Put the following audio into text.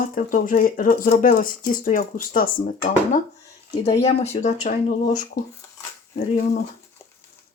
То вже зробилося тісто як густа сметана. І даємо сюди чайну ложку рівно.